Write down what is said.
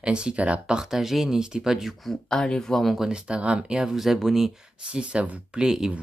ainsi qu'à la partager. N'hésitez pas du coup à aller voir mon compte Instagram et à vous abonner si ça vous plaît et vous.